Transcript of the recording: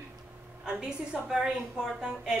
And this is a very important